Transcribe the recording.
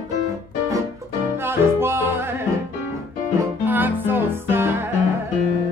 That is why I'm so sad.